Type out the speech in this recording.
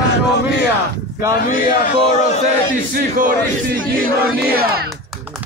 Ανομία, καμία χωροθέτηση χωρίς την κοινωνία.